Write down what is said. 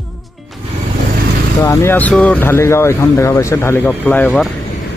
তো আমি আছোঁ ঢালিগাঁও, এইখন দেখা পাইছে ঢালিগাঁও ফ্লাইঅভাৰ।